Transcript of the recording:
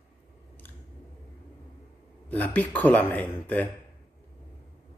La piccola mente.